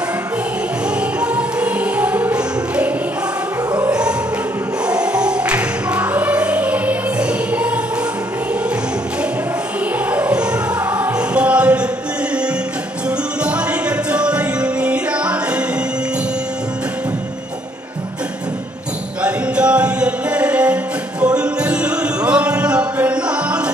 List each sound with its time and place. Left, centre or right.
1.2 s music: centre
4.8 s music: centre
10.1 s music: centre
13.4 s music: centre
19.2 s music: centre